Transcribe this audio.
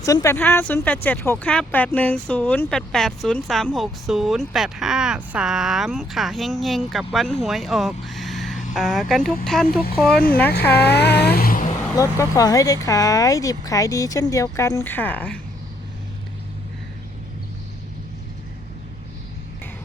0850876581 0880360853 ค่ะเฮงๆกับวันหวยออก กันทุกท่านทุกคนนะคะ รถก็ขอให้ได้ขายดิบขายดีเช่นเดียวกันค่ะ